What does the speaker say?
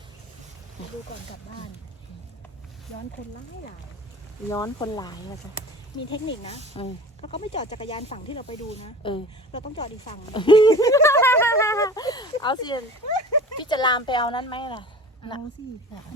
มาดูก่อนกลับบ้าน ย้อนคนหลายหลาย ย้อนคนหลายว่ะจ้ะ มีเทคนิคนะ เออ เขาก็ไม่จอดจักรยานฝั่งที่เราไปดูนะ เออ เราต้องจอดอีกฝั่ง เอาสิพี่จะลามไปเอานั้นไหมล่ะ เอาสิ